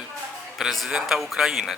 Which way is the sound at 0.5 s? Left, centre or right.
Centre.